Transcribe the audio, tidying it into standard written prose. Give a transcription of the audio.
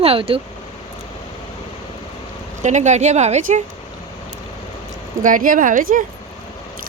ભાવતું તને? ગાંઠિયા ભાવે છે? ગાંઠિયા ભાવે છે?